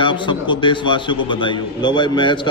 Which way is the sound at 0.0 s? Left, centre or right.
Centre.